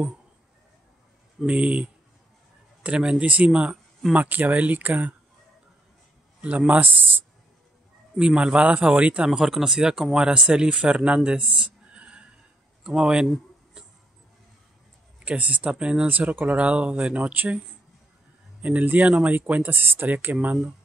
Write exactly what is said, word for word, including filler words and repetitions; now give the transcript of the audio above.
Mi tremendísima maquiavélica, la más, mi malvada favorita, mejor conocida como Araceli Fernández. Como ven que se está prendiendo el Cerro Colorado de noche? En el día no me di cuenta si se estaría quemando.